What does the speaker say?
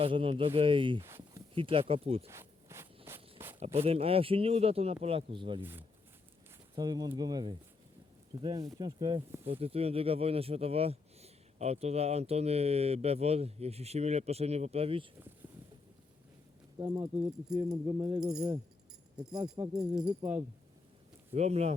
Na drogę i Hitler kaput. A potem, a jak się nie uda, to na Polaków zwalimy. Cały Montgomery. Czytałem książkę pod tytułem Druga wojna światowa autora Antony Beevor, jeśli się mylę, proszę mnie poprawić. Tam autor opisuje Montgomery'ego, że to fakt faktem, że wypadł Rommla.